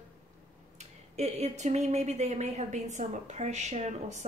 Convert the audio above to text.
To me, maybe there may have been some oppression or